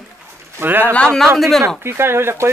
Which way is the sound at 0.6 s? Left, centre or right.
Right.